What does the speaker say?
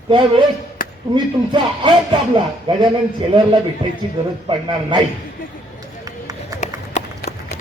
त्यावेळेस तुम्ही तुमचा हात दाबला, गजानन शेलारला भेटायची गरज पडणार नाही.